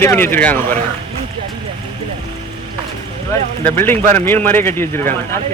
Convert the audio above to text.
Ready பண்ணி வச்சிருக்காங்க பாருங்க. இந்த பில்டிங் பாருங்க, மீன் மாதிரியே கட்டி வச்சிருக்காங்க.